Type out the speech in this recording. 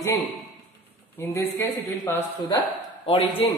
In this case it will pass through the origin.